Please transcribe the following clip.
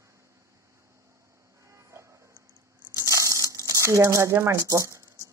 চিড়া ভাজা মাখবো।